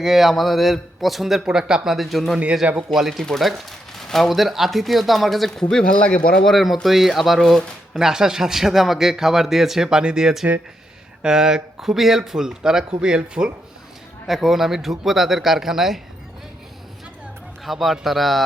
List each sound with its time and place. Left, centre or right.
0.0 s a man's voice: centre
5.6 s speech: centre
6.4 s a man's voice: centre
7.9 s speech: centre
14.3 s a man's voice: centre
17.7 s a man's voice: centre